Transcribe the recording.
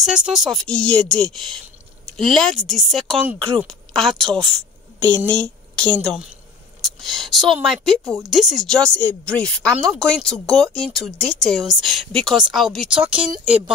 Ancestors of Iyede led the second group out of Benin Kingdom. So my people, this is just a brief. I'm not going to go into details because I'll be talking